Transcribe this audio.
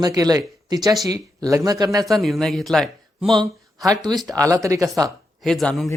केलंय, तिच्याशी लग्न करण्याचा निर्णय घेतलाय. मग हा ट्विस्ट आला तरी कसा, हे जाणून.